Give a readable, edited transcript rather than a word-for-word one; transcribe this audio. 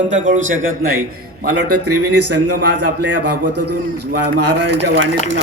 कळू शकत नाही. मला वाटतं त्रिवेणी संगम आज आपल्या या भागवतातून, महाराजांच्या वाणीतून.